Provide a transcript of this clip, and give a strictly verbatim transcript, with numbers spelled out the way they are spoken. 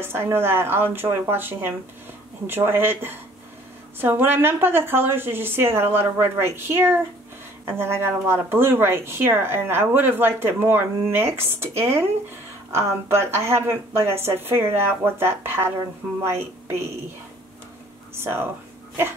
I know that. I'll enjoy watching him enjoy it. So what I meant by the colors is you see I got a lot of red right here, and then I got a lot of blue right here, and I would have liked it more mixed in, um, but I haven't, like I said, figured out what that pattern might be. So, yeah.